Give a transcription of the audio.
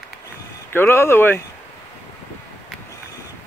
Go the other way.